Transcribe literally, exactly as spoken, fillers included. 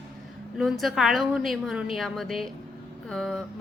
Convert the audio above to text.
लोणचं काळं होऊ नये म्हणून यामध्ये.